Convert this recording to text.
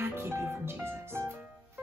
Keep you from Jesus.